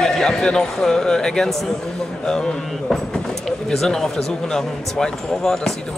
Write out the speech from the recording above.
Die Abwehr noch ergänzen. Wir sind noch auf der Suche nach einem zweiten Torwart. Das sieht im